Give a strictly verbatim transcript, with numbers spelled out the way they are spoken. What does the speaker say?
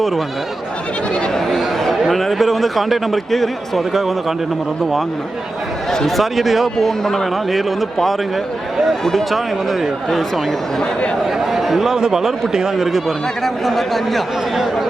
வருவாங்க. நான் நிறைய பேர் வந்து கான்டாக்ட் நம்பர் கேட்குறேன். ஸோ அதுக்காக வந்து கான்டாக்ட் நம்பர் வந்து வாங்கினேன். ஸோ விசாரிக்கிறதுக்காக ஃபோன் பண்ண வேணாம், நேரில் வந்து பாருங்கள். பிடிச்சா நீங்கள் வந்து பேசி வாங்கிட்டு போகணும். எல்லாம் வந்து வளர்ப்புட்டிங்க தான் இங்கே இருக்குது பாருங்கள்.